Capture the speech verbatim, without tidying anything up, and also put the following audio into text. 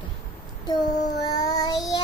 To.